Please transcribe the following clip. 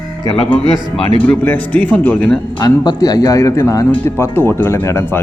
കേരള കോൺഗ്രസ് മാണി ഗ്രൂപ്പിലെ സ്റ്റീഫൻ ജോർജിന് 55,410 വോട്ടുകളെ നേടാൻ സാധിച്ചു.